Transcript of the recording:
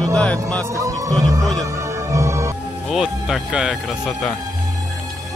Соблюдает, в масках никто не ходит. Вот такая красота.